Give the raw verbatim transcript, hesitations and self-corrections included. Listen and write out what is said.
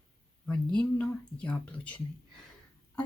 Ванільно-яблучний. А